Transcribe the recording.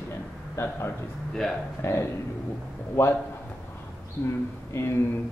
That artist. Yeah. What in